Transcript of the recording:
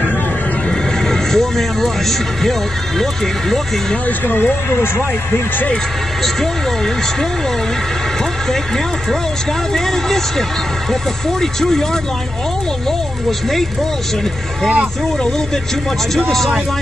Four-man rush. Hill looking, looking. Now he's going to roll to his right, being chased. Still rolling, still rolling. Pump fake, now throws, got a man and missed him. At the 42-yard line, all alone was Nate Burleson, and he threw it a little bit too much to the sideline.